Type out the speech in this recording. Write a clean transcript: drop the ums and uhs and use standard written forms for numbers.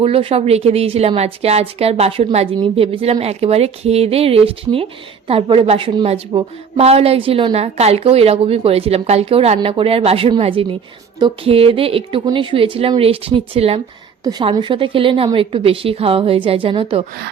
গুলো সব রেখে দিয়েছিলাম আজকে। আজকে আর বাসন মাজিনি, ভেবেছিলাম একেবারে খেয়ে দিয়ে রেস্ট নিয়ে তারপরে বাসন মাজবো, ভালো লাগছিল না। কালকেও এরকমই করেছিলাম, কালকেও রান্না করে আর বাসন মাজিনি। তো খেয়ে দিয়ে একটুখানি শুয়েছিলাম, রেস্ট নিচ্ছিলাম। তো শানুর সাথে খেলে না আমার একটু বেশি খাওয়া হয়ে যায় জানো তো।